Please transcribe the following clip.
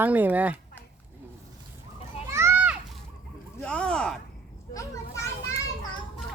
งนี่แม่ ยอด